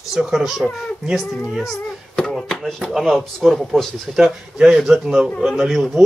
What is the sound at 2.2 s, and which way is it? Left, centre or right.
Speech, centre.